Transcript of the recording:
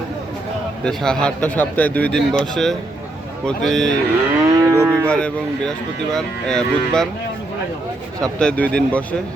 হাটটা সপ্তাহে 2 দিন বসে, প্রতি রবিবার এবং বৃহস্পতিবার, বুধবার, সপ্তাহে 2 দিন বসে।